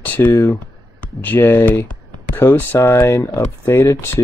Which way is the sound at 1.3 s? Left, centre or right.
Left.